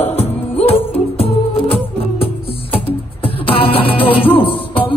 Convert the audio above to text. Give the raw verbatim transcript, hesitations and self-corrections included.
Rules. I got no rules.